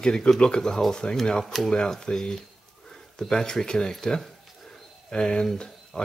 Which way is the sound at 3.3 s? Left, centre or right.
Centre.